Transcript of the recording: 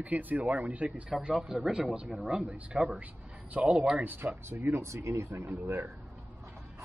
You can't see the wiring when you take these covers off, because I originally wasn't going to run these covers. So all the wiring's tucked, so you don't see anything under there.